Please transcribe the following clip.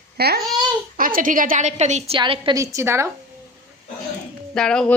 হ্যাঁ আচ্ছা ঠিক আছে, আরেকটা দিচ্ছি, আরেকটা দিচ্ছি, দাঁড়াও দাঁড়াও।